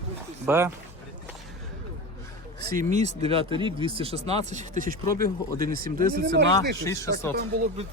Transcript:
Б. 7 місць, 9 рік, 216 тисяч пробігу, 1,7 дизель, ціна 6600.